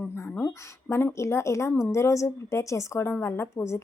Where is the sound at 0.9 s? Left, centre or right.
Left.